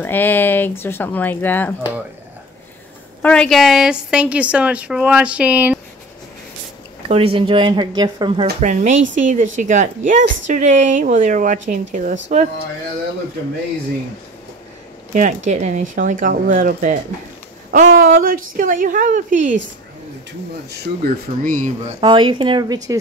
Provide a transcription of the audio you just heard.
Eggs or something like that. Oh, yeah. All right, guys. Thank you so much for watching. Cody's enjoying her gift from her friend Mayci that she got yesterday while they were watching Taylor Swift. Oh, yeah, that looked amazing. You're not getting any. She only got a little bit. Oh, look, she's going to let you have a piece. Probably too much sugar for me, but... Oh, you can never be too